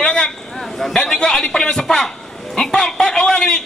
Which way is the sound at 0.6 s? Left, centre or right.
Centre.